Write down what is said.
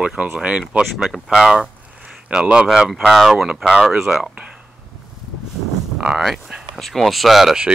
Really comes in handy, plus you're making power. And I love having power when the power is out. Alright, let's go inside. I show